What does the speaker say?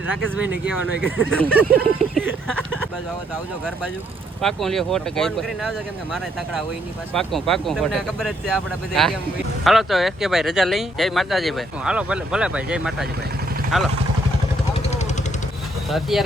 રાકેશભાઈ ને કહેવાનું હોય કે બાજુ આવો તો આવજો ઘર બાજુ. પાકું લ્યો, 100%. ફોન કરીને આવજો, કેમ કે મારા તકડા હોય નહીં પાછા. પાકું પાકું, સો ટકા. તમને ખબર જ છે આપડા બધા કેમ હોય. હાલો તો એસકે ભાઈ, રજા લઈ. જય માતાજી ભાઈ. હાલો, ભલે ભલે ભાઈ, જય માતાજી ભાઈ. હાલો તો અત્યારે.